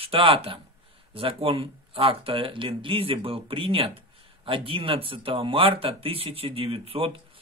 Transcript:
Штатам. Закон акта Ленд-Лизе был принят 11 марта 1900.